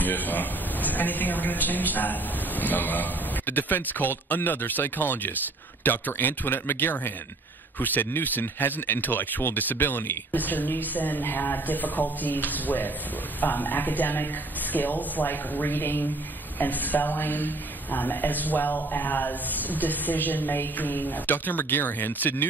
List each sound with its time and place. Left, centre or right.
0.0 s a man's voice: left
16.5 s a man's voice: left